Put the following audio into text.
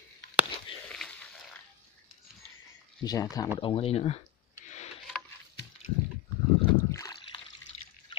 Mình sẽ thả một ống ở đây nữa.